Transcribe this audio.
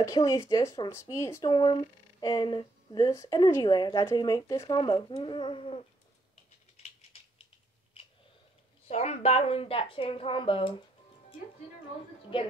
Achilles Disc from Speedstorm and this Energy Layer. That's how you make this combo. So I'm battling that same combo against.